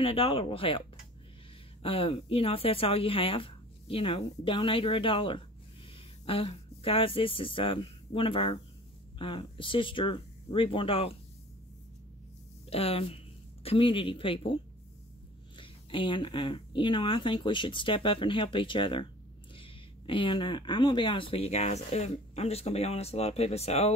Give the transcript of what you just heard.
A dollar will help. You know, if that's all you have, you know, donate her a dollar. Guys, this is one of our sister RebornDoll community people. And, you know, I think we should step up and help each other. And I'm going to be honest with you guys. I'm just going to be honest. A lot of people say, oh,